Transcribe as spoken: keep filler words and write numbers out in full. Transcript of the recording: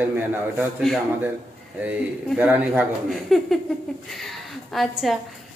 মেয়ে না, ওটা হচ্ছে যে আমাদের এই বেড়ানি ভাগর মেয়ে। আচ্ছা।